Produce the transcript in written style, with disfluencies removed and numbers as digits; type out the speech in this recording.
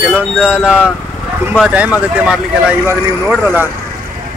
ಕೆಲವೊಂದೆಲ್ಲ ತುಂಬ ಟೈಮ್ ಆಗುತ್ತೆ ಮಾರಲಿಕ್ಕೆಲ್ಲ. ಇವಾಗ ನೀವು ನೋಡ್ರಲ್ಲ.